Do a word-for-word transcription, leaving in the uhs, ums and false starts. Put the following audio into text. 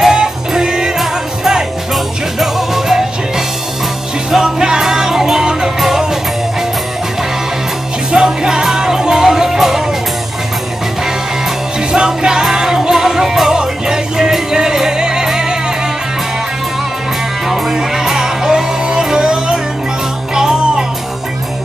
Clean out of sight. Don't you know that she, she's some kind of wonderful. She's some kind of wonderful. She's some kind of wonderful. Yeah, yeah, yeah, yeah. Now when I hold her in my arms.